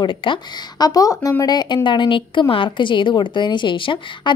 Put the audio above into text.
കൊടുക്കാം. അപ്പോൾ നമ്മുടെ എന്താണ് നെക്ക് മാർക്ക് ചെയ്ത് കൊടുത്തതിന് ശേഷം.